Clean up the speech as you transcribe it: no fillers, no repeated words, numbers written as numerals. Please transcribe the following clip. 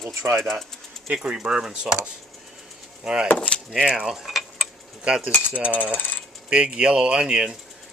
We'll try that hickory bourbon sauce. Alright, now I've got this big yellow onion.